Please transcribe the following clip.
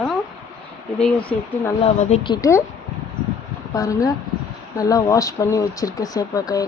இதையும் சேர்த்து நல்லா வதக்கிட்டு பாருங்கள், நல்லா வாஷ் பண்ணி வச்சுருக்க சேப்பக்காய்.